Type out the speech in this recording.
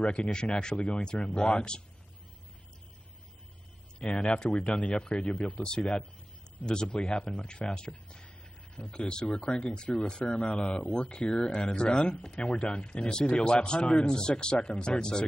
Recognition actually going through in blocks. And after we've done the upgrade, you'll be able to see that visibly happen much faster. Okay, so we're cranking through a fair amount of work here, and it's done. And we're done. And you see the elapsed time is 106 seconds, let's say.